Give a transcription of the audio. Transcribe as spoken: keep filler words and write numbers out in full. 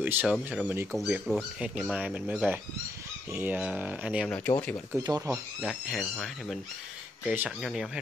Gửi sớm sau đó mình đi công việc luôn, hết ngày mai mình mới về. Thì uh, anh em nào chốt thì vẫn cứ chốt thôi. Đấy, hàng hóa thì mình kê sẵn cho anh em hết.